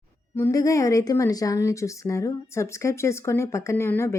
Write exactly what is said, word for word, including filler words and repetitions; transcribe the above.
ముందుగా ఎవరైతే మన ఛానల్ని చూస్తున్నారో సబ్స్క్రైబ్ చేసుకొని పక్కనే ఉన్న.